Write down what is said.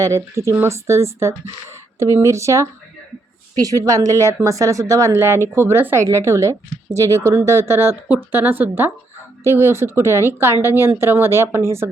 आहेत, किती मस्त दिसतात. तर मी मिरच्या पिशवीत बांधलेल्या आहेत, मसालासुद्धा बांधला आहे आणि खोबरं साईडला ठेवलं आहे, जेणेकरून दळताना कुटतानासुद्धा ते व्यवस्थित कुठे. आणि कांडण यंत्रामध्ये आपण हे सगळं.